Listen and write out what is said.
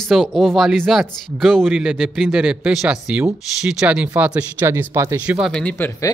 Să ovalizați găurile de prindere pe șasiu, și cea din față și cea din spate, și va veni perfect.